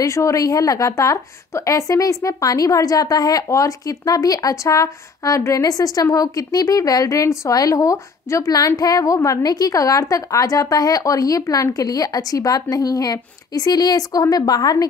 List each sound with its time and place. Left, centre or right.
0.0 s a woman's voice: left
3.4 s a woman's voice: left
5.5 s a woman's voice: left